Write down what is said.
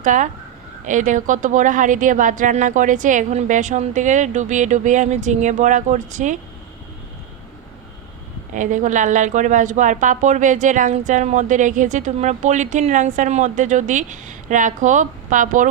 এই দেখো কত বড় হাঁড়ি দিয়ে ভাত রান্না করেছে। এখন বেসন থেকে ডুবিয়ে ডুবিয়ে আমি ঝিঙে বড়া করছি। এই দেখো লাল লাল করে ভাজবো। আর পাঁপড় ভেজে রাংচার মধ্যে রেখেছি। তোমরা পলিথিন রাংচার মধ্যে যদি রাখো পাঁপড়।